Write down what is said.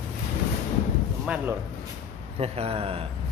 Aman lur.